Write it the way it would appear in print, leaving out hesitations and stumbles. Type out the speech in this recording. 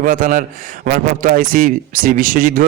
থানার ভারপ্রাপ্ত আইসি শ্রী বিশ্বজিৎ ঘোষ।